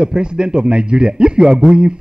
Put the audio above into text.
The president of Nigeria, if you are going.